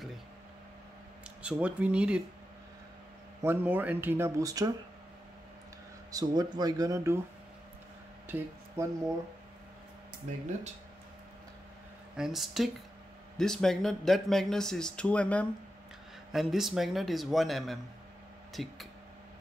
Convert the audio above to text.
So what we needed, one more antenna booster. So what we're gonna do, take one more magnet and stick this magnet. That magnet is 2 mm and this magnet is 1 mm thick.